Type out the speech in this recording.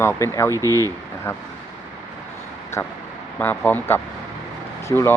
หมอกเป็น LED นะครับ ครับ มาพร้อมกับ คิ้วล้อ